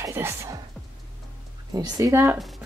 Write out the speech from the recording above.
Try this. Can you see that?